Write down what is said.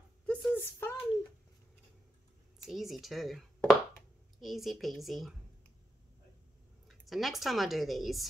This is fun. It's easy too. Easy peasy. So next time I do these,